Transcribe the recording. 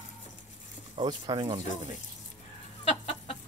I was planning on doing it.